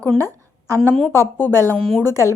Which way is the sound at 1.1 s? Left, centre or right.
Left.